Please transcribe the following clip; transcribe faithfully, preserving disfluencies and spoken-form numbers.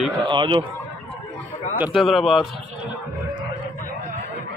आ जाओ, करते हैं ज़रा बात।